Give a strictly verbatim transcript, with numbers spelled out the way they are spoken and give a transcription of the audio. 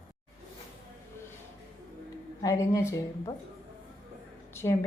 അരിഞ്ഞ ചേമ്പ് ചേമ്പിന്.